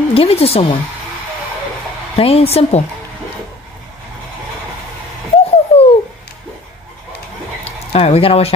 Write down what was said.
Give it to someone. Plain and simple. Alright, we gotta watch out.